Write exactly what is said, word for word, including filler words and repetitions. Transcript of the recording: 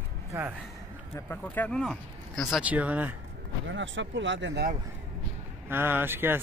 Cara, não é pra qualquer um não. Cansativo, né? Agora é só pular dentro d'água. Ah, acho que é.